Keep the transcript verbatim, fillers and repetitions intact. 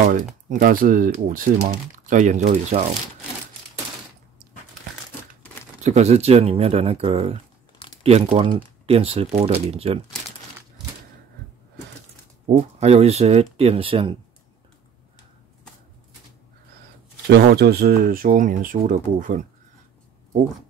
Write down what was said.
应该是五次吗？再研究一下哦。这个是剑里面的那个电光电磁波的零件。哦，还有一些电线。最后就是说明书的部分。哦。